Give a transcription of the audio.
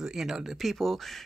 You know, the people.